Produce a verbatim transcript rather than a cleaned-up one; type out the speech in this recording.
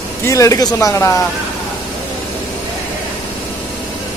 கீழே எடுக்க சொன்னாங்கடா.